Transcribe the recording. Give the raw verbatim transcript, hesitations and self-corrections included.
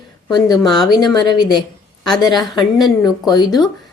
ಒಂದು ಮಾವಿನ ಮರವಿದೆ. ಅದರ ಹಣ್ಣನ್ನು ಕೊಯ್ದು.